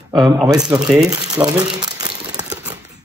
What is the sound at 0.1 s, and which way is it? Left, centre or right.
Speech, centre.